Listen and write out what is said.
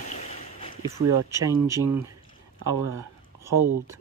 If we are changing our hold.